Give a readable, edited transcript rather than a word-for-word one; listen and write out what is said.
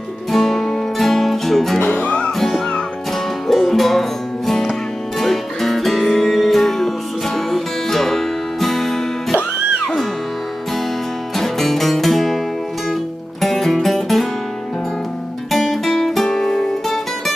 So good. Oh Lord, make me feel so good, Lord.